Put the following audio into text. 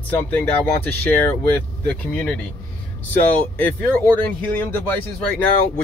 Something that I want to share with the community. So if you're ordering Helium devices right now,